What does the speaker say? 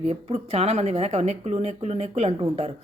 ఎప్పుడు చాలా మంది వెనక నెక్కులు నెక్కులు నెక్కులు అంటూ ఉంటారు.